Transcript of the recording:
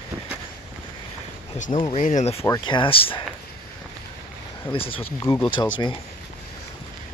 There's no rain in the forecast. At least that's what Google tells me.